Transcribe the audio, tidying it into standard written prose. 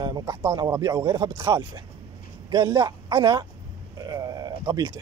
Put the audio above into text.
من قحطان أو ربيعة وغيره فبتخالفه. قال لا، أنا قبيلته.